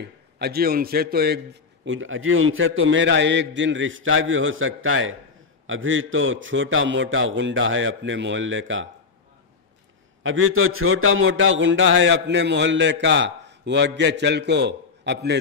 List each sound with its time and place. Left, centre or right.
0.0 s a man's voice: right
10.2 s a man's voice: right